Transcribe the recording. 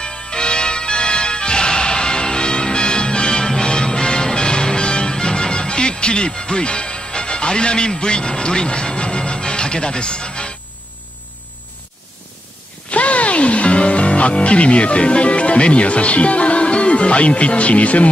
一気に V アリナミン V ドリンク、武田です。はっきり見えて目に優しいファインピッチ2000。